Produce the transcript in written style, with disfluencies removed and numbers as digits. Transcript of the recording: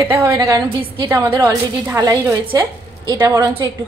খেতে হবে না, কারণ বিস্কিট আমাদের অলরেডি ঢালাই রয়েছে। এটা বরঞ্চ একটু।